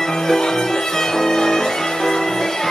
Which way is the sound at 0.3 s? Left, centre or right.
Centre.